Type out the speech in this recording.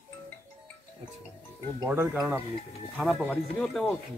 अच्छा, वो बॉर्डर के कारण आप नहीं करेंगे। थाना प्रभारी से नहीं होते वो?